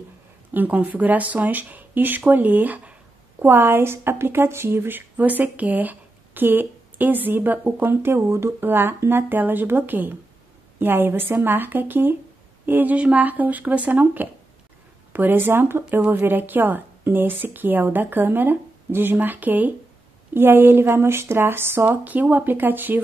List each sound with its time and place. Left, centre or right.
0.5 s speech: right
3.4 s a woman's voice: right
7.9 s a woman's voice: right
8.6 s a woman's voice: right
12.9 s a woman's voice: right
20.3 s a woman's voice: right